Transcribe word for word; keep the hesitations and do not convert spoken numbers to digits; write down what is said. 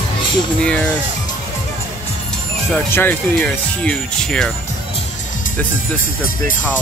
Souvenirs. So Chinese New Year is huge here. This is this is their big holiday.